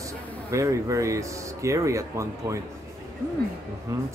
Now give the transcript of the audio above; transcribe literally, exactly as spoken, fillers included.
Very, very scary at one point. Mm. Mm-hmm.